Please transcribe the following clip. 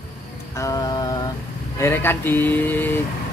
Herekan di.